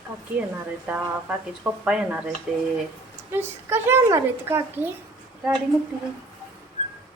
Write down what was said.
काकी येणार आहे त्या, काकीचे पप्पा येणार आहे ते. कशा येणार आहेत काकी? गाडी मोठी आहे.